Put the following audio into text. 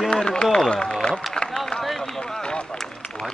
Pierdolę.